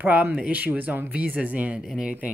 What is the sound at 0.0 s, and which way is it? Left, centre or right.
Speech, right.